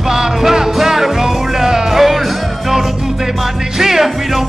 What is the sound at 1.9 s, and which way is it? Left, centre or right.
Music, centre.